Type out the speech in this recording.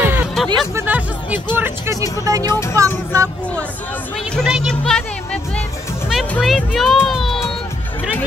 Лишь бы наша Снегурочка никуда не упала за борт. Мы никуда не падаем, мы плывем. Друзья.